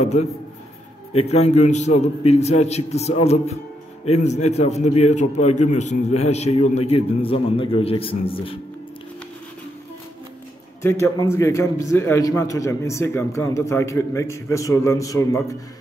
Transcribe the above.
Ekran görüntüsü alıp, bilgisayar çıktısı alıp evinizin etrafında bir yere toprağa gömüyorsunuz ve her şey yoluna girdiğiniz zamanla göreceksinizdir. Tek yapmanız gereken bizi Ercüment Hocam Instagram kanalında takip etmek ve sorularını sormak.